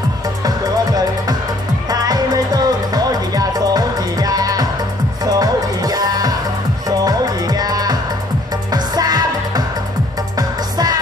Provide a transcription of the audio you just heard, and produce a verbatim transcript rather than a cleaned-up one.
Đừng có tình. Hai mươi tư số gì ra, số gì ra, số gì ra, số gì ra. Sam. Sam.